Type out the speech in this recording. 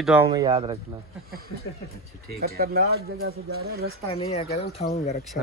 दुआओं में याद रखना। ठीक है। खतरनाक जगह से जा रहे हैं, रास्ता नहीं है, कह रहे उठाऊंगा रिक्शा।